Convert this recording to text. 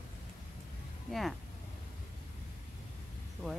เนี่ย สวย